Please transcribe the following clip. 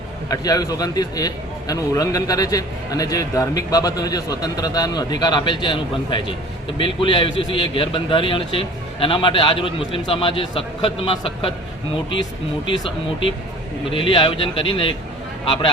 28, 29 એનું ઉલ્લંઘન કરે છે અને જે ધાર્મિક બાબતોનું જે સ્વતંત્રતાનો અધિકાર આપેલ છે એનું ભંગ થાય છે. તો બિલકુલ આ યુસીસી એ ગેરબંધારણીય છે. એના માટે આજ રોજ મુસ્લિમ સમાજે સખતમાં સખત મોટી મોટી મોટી રેલી આયોજન કરીને આપણે.